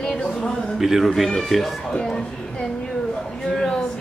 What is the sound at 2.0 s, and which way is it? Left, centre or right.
Speech, centre.